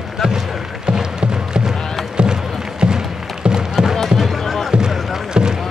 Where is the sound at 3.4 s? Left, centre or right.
Centre.